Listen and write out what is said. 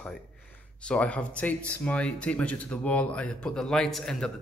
Height. So I have taped my tape measure to the wall. I have put the light end at the